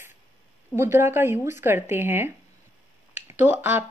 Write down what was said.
मुद्रा का यूज करते हैं तो आप।